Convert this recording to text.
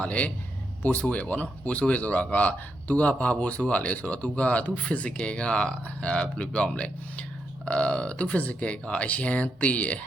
လည်းပိုဆိုးရပေါ့နော်ပိုဆိုးရဆိုတာကသူကဘာပိုဆိုးရလဲဆိုတော့သူကသူ physical ကဘယ်လိုပြောမလဲအဲသူ physical ကအရမ်းသေးရ။